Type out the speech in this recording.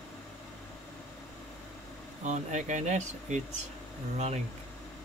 On AKNS, it's running.